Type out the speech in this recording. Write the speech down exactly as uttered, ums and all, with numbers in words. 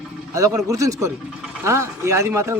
అదొకటి గుర్తుంచుకోరు. ఆ, అది మాత్రం.